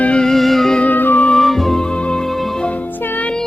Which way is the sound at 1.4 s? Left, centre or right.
Centre.